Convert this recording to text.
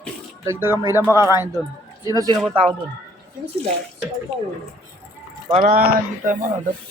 Dagdagan mo ilan makakain doon. Sino-sino ba tao doon? Sino sila? Spy tayo. Para hindi tayo mano.